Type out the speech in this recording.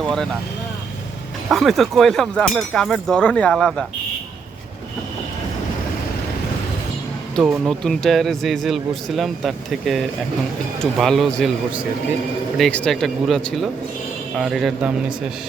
ভরে না। আমি তো কইলাম যে আপনার কামের ধরনই আলাদা। তো নতুন টায়ারে যে জেল ভরছিলাম তার থেকে এখন একটু ভালো জেল ভরছি আর কি। ওটা এক্সট্রা একটা গুঁড়া ছিল, আর এটার দাম নিছে।